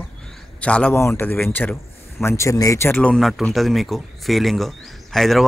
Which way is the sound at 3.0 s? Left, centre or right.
Centre.